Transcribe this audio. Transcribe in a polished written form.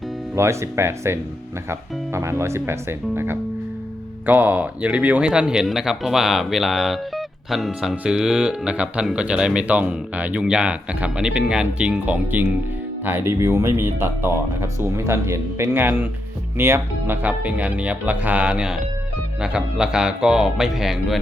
118 เซนนะครับ ประมาณ 118 เซนนะครับ ก็อย่ารีวิวให้ท่านเห็นนะครับ เพราะว่าเวลาท่านสั่งซื้อนะครับ ท่านก็จะได้ไม่ต้องยุ่งยากนะครับ อันนี้เป็นงานจริงของจริงถ่ายรีวิวไม่มีตัดต่อนะครับ ซูมให้ท่านเห็นเป็นงานเนี้ยบนะครับ เป็นงานเนี้ยบราคาเนี่ย นะครับ ราคาก็ไม่แพงด้วย